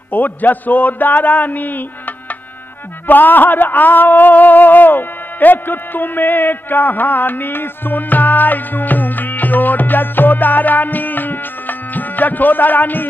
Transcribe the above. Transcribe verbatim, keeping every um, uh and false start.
ओ जसोदा रानी बाहर आओ, एक तुम्हें कहानी सुनाई दूंगी। ओ जसोदा रानी, जसोदा रानी।